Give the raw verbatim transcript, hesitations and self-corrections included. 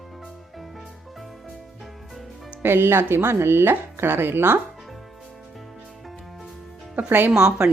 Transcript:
இப்போ எல்லாத்தையுமா நல்லா கிளறிடலாம். இப்போ ஃப்ளேம் ஆஃப் பண்ணி.